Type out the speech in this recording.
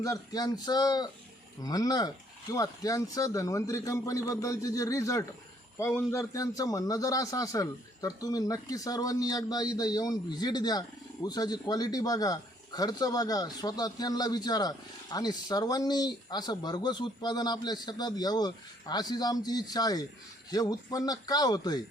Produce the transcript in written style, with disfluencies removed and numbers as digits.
जर त्यांचं म्हणणं किंवा त्यांचं धन्वंतरी कंपनीबद्दलचे जे रिझल्ट पाहून जर त्यांचं म्हणणं जर असं असेल तर तुम्ही नक्की सर्वांनी एकदा इथं येऊन व्हिजिट द्या, ऊसाची क्वालिटी बघा, खर्च बघा, स्वतः त्यांना विचारा आणि सर्वांनी असं भरघोस उत्पादन आपल्या शेतात घ्यावं अशीच आमची इच्छा आहे. हे उत्पन्न का होतं आहे?